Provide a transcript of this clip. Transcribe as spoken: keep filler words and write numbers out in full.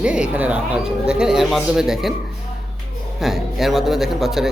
এখানে রাখার জন্য। দেখেন এর মাধ্যমে দেখেন, হ্যাঁ এর মাধ্যমে দেখেন বাচ্চারা।